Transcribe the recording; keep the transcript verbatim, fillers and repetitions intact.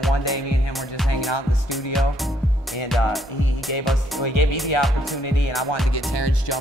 One day, me and him were just hanging out in the studio, and uh, he, he gave us, well, he gave me the opportunity, and I wanted to get Terrence Jump.